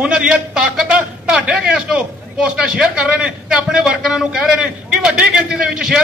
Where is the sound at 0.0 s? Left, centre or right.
Centre.